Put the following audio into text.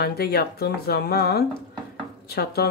Halinde yaptığım zaman çatal.